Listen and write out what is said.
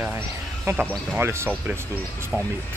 Ai. Então tá bom, então. Olha só o preço dos palmitos.